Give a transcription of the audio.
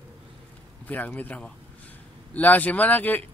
Espera, que me he trabado. La semana que...